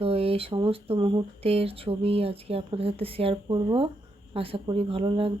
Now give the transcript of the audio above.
তো এই সমস্ত মুহূর্তের ছবি আজকে আপনাদের সাথে শেয়ার করব। আশা করি ভালো লাগবে।